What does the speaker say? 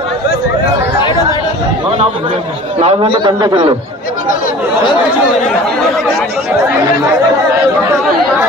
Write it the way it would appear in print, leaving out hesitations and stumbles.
नाव बंद केलं.